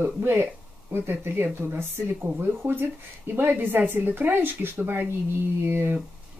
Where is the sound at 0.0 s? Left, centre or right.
Right.